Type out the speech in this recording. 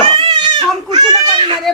हम कुछ ना करी ना रे।